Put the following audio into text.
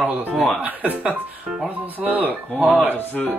るほどですね。はい。ありがとうございます。はい。